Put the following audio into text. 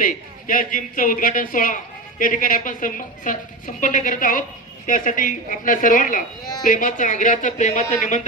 या जिमचं उद्घाटन सोहळा या ठिकाणी आपण संपन्न करत आहोत. त्यासाठी आपल्या सर्वांना प्रेमाचं, आग्रहाचं, प्रेमाचं निमंत्रण.